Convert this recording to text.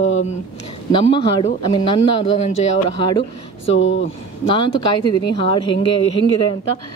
ನಮ್ಮ ಹಾಡು, I mean ನನ್ನ ಧನಂಜಯ ಅವರ ಹಾಡು. ಸೊ ನಾನಂತೂ ಕಾಯ್ತಿದ್ದೀನಿ ಹಾಡು ಹೆಂಗಿದೆ ಅಂತ.